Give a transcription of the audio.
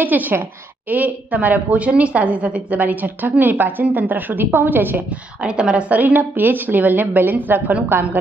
છે એ તમારા ભોજનની સાથે સાથે તમારી જઠરાગ્નિ પાચન તંત્ર સુધી પહોંચે છે અને તમારા શરીરના પીએચ લેવલને બેલેન્સ રાખવાનું કામ કરે.